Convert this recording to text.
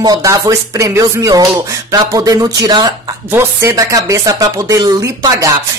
Incomodar, vou espremer os miolos pra poder não tirar você da cabeça, pra poder lhe pagar.